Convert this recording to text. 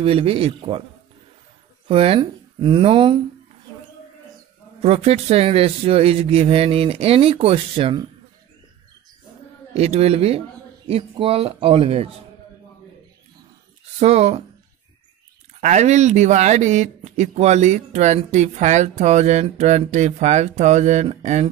Will be equal. When no profit sharing ratio is given in any question, it will be equal always. So I will divide it equally, 25,000, 25,000 and